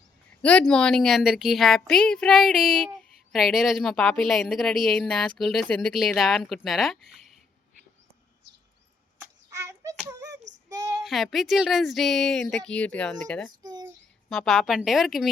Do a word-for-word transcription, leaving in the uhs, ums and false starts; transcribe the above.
Good morning అందరికీ, happy Friday. Friday రోజు మా పాప ఇలా ఎందుకు రెడీ అయిందా, స్కూల్ డ్రెస్ ఎందుకు లేదా అనుకుంటున్నారా? Happy children's day. ఎంత క్యూట్గా ఉంది కదా మా పాప అంటే. ఎవరికి.